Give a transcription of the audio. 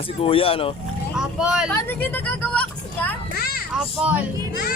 Si Kuya, ano? Apple. Paano nyo nagagawa kasi yan? Apple.